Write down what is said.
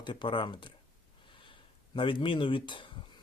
Параметри. На відміну від